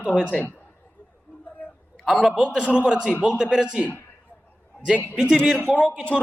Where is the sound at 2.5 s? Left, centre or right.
Right.